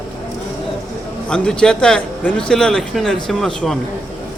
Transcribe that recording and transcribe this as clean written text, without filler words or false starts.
అందుచేత పెనుశిల లక్ష్మీ నరసింహస్వామి.